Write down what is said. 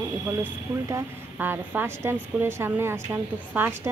এই হলো স্কুলটা। আর ফার্স্ট টাইম স্কুলের সামনে আসলাম, তো ফার্স্ট।